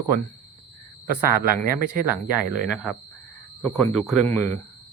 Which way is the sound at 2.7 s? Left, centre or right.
Centre.